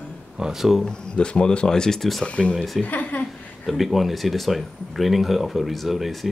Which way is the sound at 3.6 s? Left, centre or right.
Centre.